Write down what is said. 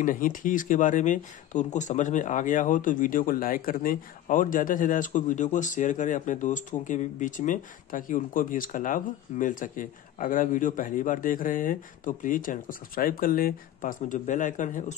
नहीं थी इसके बारे में, तो उनको समझ में आ गया हो तो वीडियो को लाइक कर दें और ज़्यादा से ज़्यादा इसको वीडियो को शेयर करें अपने दोस्तों के बीच में, ताकि उनको भी इसका लाभ मिल सके। अगर आप वीडियो पहली बार देख रहे हैं तो प्लीज़ चैनल को सब्सक्राइब कर लें, पास में जो बेल आइकन है उस।